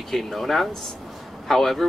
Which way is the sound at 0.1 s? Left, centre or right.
Centre.